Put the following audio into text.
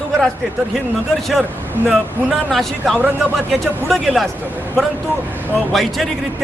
अगोदर असते तर हे नगर शहर पुन्हा नाशिक, औरंगाबाद याच्या पुढे गेलं असतं. परंतु वैचारिकरित्या.